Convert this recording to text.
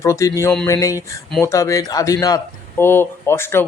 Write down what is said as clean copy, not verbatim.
প্রতি নিয়ম মেনেই মোতাবেক আদিনাথ ও অষ্ট।